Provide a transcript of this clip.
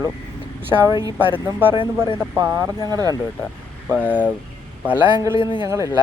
പക്ഷെ ഈ പരുന്തുംപാറ എന്ന് പറയുന്ന പാറ ഞങ്ങൾ കണ്ടു കേട്ടോ. പല ആംഗിളിൽ നിന്ന് ഞങ്ങൾ എല്ലാ